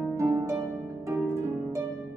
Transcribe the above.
(no speech)